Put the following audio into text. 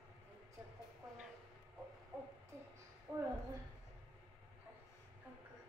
じゃあここに置いて、ほら、早く。